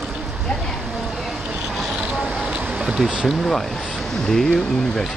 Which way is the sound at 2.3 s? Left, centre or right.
Right.